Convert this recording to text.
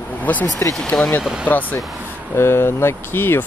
83-й километр трассы на Киев.